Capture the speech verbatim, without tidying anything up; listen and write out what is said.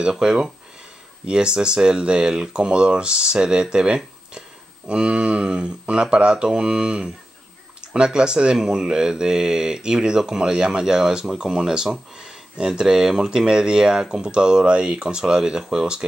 Videojuego. Y este es el del Commodore C D T V. Un, un aparato, un, una clase de, de híbrido, como le llaman, ya es muy común eso, entre multimedia, computadora y consola de videojuegos que